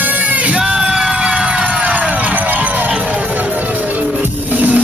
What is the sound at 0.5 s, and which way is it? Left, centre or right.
Music, right.